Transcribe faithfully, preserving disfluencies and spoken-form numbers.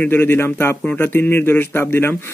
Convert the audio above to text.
ধরে দিলাম তাপ, কোনোটা তিন মিনিট ধরে তাপ দিলাম।